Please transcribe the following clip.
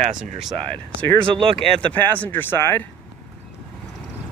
Passenger side. So here's a look at the passenger side.